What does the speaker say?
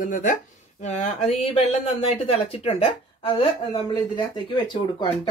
അത് ഈ വെള്ളം നന്നായിട്ട് തിളച്ചിട്ടുണ്ട്. അത് നമ്മൾ ഇതിനകത്തേക്ക് വെച്ച് കൊടുക്കുകയാണ്.